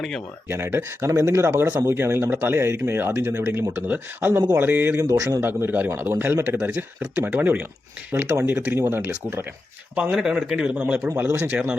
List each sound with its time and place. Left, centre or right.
0.4 s speech: right
3.8 s speech: right
4.9 s a man's voice: right
5.4 s speech: right
6.6 s speech: centre
7.2 s speech: right
8.1 s speech: right
9.9 s speech: centre
11.2 s speech: right